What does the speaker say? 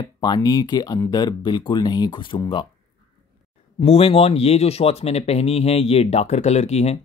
पानी के अंदर बिल्कुल नहीं घुसूंगा। मूविंग ऑन, ये जो शॉर्ट्स मैंने पहनी हैं ये डार्कर कलर की हैं।